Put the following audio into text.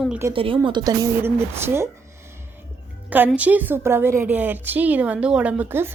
உங்களுக்கே தெரியும், மொத்த தண்ணியும் இருந்துச்சு. கஞ்சி சூப்பராகவே ரெடி ஆயிடுச்சு. இது வந்து உடம்புக்கு.